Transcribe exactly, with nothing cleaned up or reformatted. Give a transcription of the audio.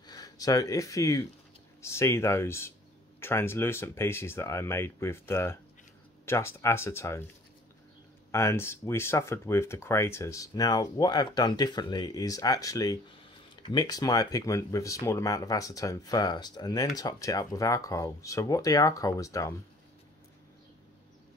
So if you see those translucent pieces that I made with the just acetone, and we suffered with the craters. Now what I've done differently is actually mixed my pigment with a small amount of acetone first and then topped it up with alcohol. So what the alcohol has done